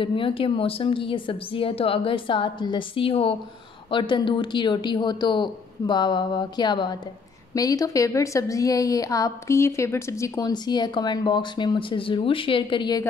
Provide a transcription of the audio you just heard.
गर्मियों के मौसम की ये सब्ज़ी है, तो अगर साथ लस्सी हो और तंदूर की रोटी हो तो वाह वाह वाह, क्या बात है। मेरी तो फेवरेट सब्ज़ी है ये। आपकी फेवरेट सब्ज़ी कौन सी है कमेंट बॉक्स में मुझसे ज़रूर शेयर करिएगा।